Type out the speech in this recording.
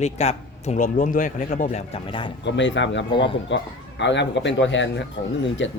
ลิกกับถุงลมร่วมด้วยเขาเรียกระบบอะไรผมจำไม่ได้ ก็ไม่ทราบเหมือนกันเพราะว่าผมก็เอาง่ายผมก็เป็นตัวแทนของ117